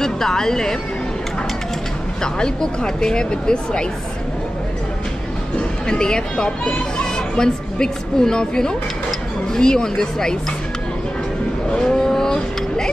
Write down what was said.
जो दाल है, दाल को खाते हैं with this rice, and they have topped one big spoon of ghee on this rice.